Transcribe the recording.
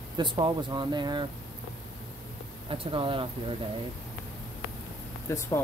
This wall was on there. I took all that off the other day. This wall